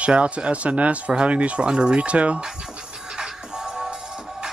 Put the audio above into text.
Shout out to SNS for having these for under retail.